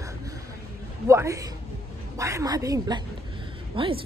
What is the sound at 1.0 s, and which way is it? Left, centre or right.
A woman's voice, centre.